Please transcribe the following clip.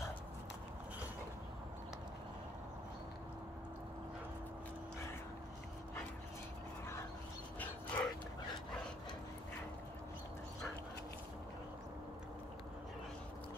(no speech)